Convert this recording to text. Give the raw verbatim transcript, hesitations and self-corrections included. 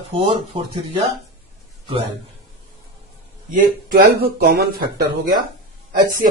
Four four three जा twelve, ये twelve common factor हो गया। H C.